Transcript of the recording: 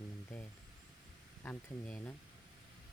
있는데, 암튼 얘는.